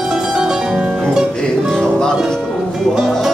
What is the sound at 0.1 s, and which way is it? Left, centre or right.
Music, centre.